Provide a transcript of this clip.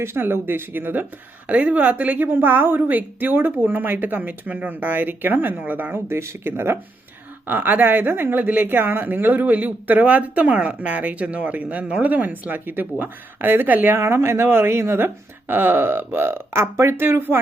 അല്ല ഉദ്ദേശിക്കുന്നത്. അതായത് വിവാഹത്തിലേക്ക് പോകുമ്പോൾ ആ ഒരു വ്യക്തിയോട് പൂർണ്ണമായിട്ട് കമ്മിറ്റ്മെൻറ്റ് ഉണ്ടായിരിക്കണം എന്നുള്ളതാണ് ഉദ്ദേശിക്കുന്നത്. അതായത് നിങ്ങളിതിലേക്കാണ്, നിങ്ങളൊരു വലിയ ഉത്തരവാദിത്തമാണ് മാരേജ് എന്ന് പറയുന്നത് എന്നുള്ളത് മനസ്സിലാക്കിയിട്ട് പോവുക. അതായത് കല്യാണം എന്ന് പറയുന്നത് അപ്പോഴത്തെ ഒരു